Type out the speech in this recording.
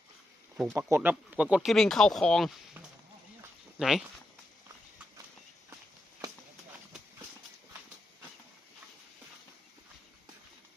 ผมปรากฏครับปรากฏคิริงเข้าคลอง ไหน